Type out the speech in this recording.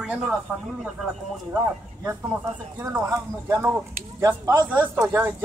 Las familias de la comunidad y esto nos hace bien enojados, ya no, ya es paz esto, ya.